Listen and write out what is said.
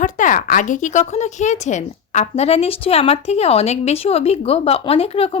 ভর্তা আগে কি কখনো খেয়েছেন? আপনারা নিশ্চয়ই আমার থেকে অনেক বেশি অভিজ্ঞ বা অনেক রকম।